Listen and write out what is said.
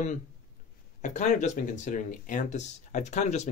I've kind of just been considering the